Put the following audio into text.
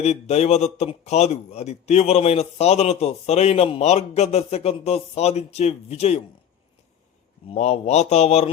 దైవదత్తం కాదు, అది తీవ్రమైన సాధనతో సరైన మార్గదర్శకంతో సాధించే విజయం. మా వాతావరణ.